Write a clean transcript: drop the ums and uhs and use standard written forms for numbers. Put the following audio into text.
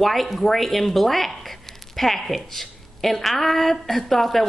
White, gray, and black package. And I thought that